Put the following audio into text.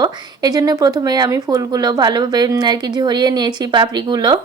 এই জন্য প্রথমে আমি ফুলগুলো ভালোভাবে আর কি ঝরিয়ে নিয়েছি পাপড়িগুলো।